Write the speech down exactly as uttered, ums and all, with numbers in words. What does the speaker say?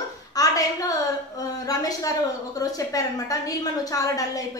ఆ టైంలో రమేష్ గారు ఒకరోజు చెప్పారనమాట, నీలిమ నువ్వు చాలా డల్ అయిపోయి.